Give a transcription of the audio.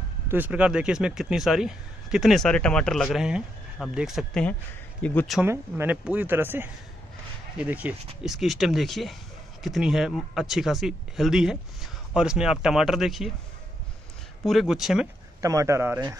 तो इस प्रकार देखिए इसमें कितने सारे टमाटर लग रहे हैं, आप देख सकते हैं। ये गुच्छों में मैंने पूरी तरह से, ये देखिए इसकी स्टेम देखिए कितनी है, अच्छी खासी हेल्दी है। और इसमें आप टमाटर देखिए, पूरे गुच्छे में टमाटर आ रहे हैं।